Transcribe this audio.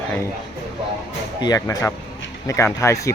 ให้เปียกนะครับ ในการถ่ายคลิป